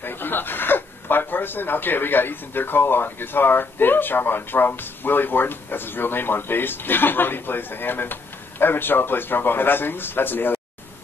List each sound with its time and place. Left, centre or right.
0.0 s speech: left